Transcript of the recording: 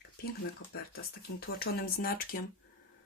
Piękna koperta z takim tłoczonym znaczkiem.